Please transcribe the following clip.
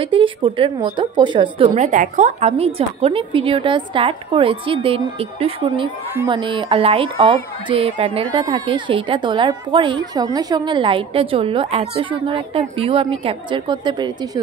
35 ফুটের মতো প্রশস্ত। তোমরা দেখো, আমি যখনই ভিডিওটা স্টার্ট করেছি দেন একটু শুনি মানে লাইট অফ যে প্যান্ডেলটা থাকে সেইটা তোলার পরেই সঙ্গে সঙ্গে লাইটটা জ্বললো। এত সুন্দর একটা ভিউ আমি ক্যাপচার করতে পেরেছি।